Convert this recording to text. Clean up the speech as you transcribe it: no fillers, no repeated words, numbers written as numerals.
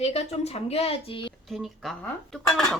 얘가 좀 잠겨야지 되니까 뚜껑을.